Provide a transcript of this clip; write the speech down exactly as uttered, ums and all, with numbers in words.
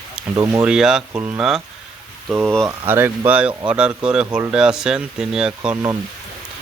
ডুমুরিয়া, খুলনা। তো আরেক ভাই অর্ডার করে হোল্ডে আছেন, তিনি এখন।